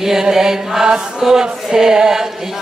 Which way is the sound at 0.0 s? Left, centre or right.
Centre.